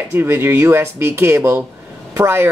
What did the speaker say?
With your USB cable prior.